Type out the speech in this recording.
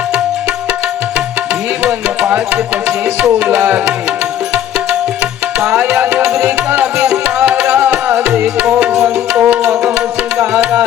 जीवन पाँच पचीसो लागे। काया गुजरी का विस्तारा, देखो संतो अगम सिंगारा।